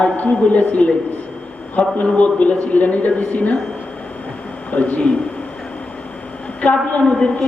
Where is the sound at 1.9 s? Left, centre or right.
Left.